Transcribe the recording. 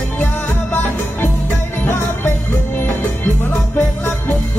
ญญาบัตรภูมิใจในความเป็นครูอยู่มาร้องเพลงรักคุณครู